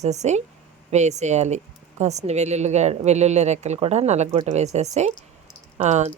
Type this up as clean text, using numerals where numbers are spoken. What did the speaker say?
వేసేయాలి. కాసిన వెల్లుల్లి రెక్కలు కూడా నలగొట్టి వేసేసి.